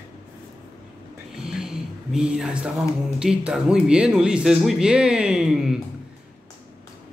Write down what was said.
Mira, estaban juntitas. Muy bien, Ulises, muy bien.